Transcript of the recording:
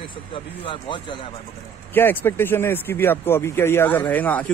देख सकते हो अभी भी भाई बहुत जगह है भाई बकरे। क्या एक्सपेक्टेशन है इसकी भी आपको अभी, क्या ये अगर रहेगा?